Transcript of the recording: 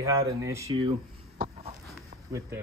We had an issue with the